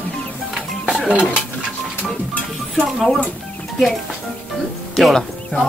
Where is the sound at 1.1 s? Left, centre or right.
Right.